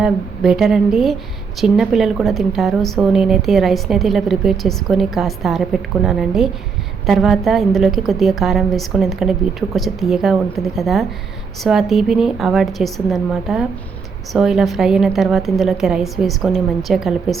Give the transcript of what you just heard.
Better అండి, చిన్న పిల్లలు కూడా తింటారు. సో నేనైతే రైస్ని అయితే ఇలా ప్రిపేర్ చేసుకొని కాస్త ఆరబెట్టుకున్నానండి. తర్వాత ఇందులోకి కొద్దిగా కారం వేసుకుని, ఎందుకంటే బీట్రూట్ కొంచెం తీయగా ఉంటుంది కదా, సో ఆ తీపిని అవాయిడ్ చేస్తుందన్నమాట. సో ఇలా ఫ్రై అయిన తర్వాత ఇందులోకి రైస్ వేసుకొని మంచిగా కలిపేసుకొని.